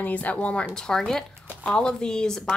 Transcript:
These at Walmart and Target. All of these.